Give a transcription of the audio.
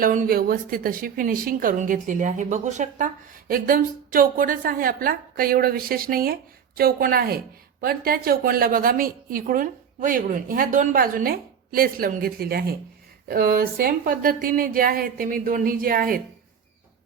लावून व्यवस्थित अशी फिनिशिंग करून घेतलेली आहे. बघू शकता, एकदम चौकोनच आहे आपला, काही एवढं विशेष नाही आहे, चौकोन आहे. पण त्या चौकोनला बघा, मी इकडून व इकडून ह्या दोन बाजूने लेस लावून घेतलेली आहे. सेम पद्धतीने जे आहे ते मी दोन्ही जे आहेत.